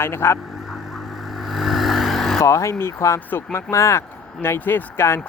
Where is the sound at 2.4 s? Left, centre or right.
Left.